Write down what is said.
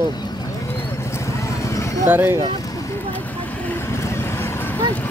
डरेगा।